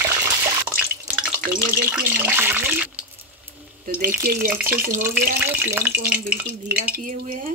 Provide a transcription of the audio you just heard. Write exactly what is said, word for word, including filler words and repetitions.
तो ये देखिए मंचूरियन, तो देखिए ये अच्छे से हो गया है। फ्लेम को हम बिल्कुल धीरा किए हुए हैं।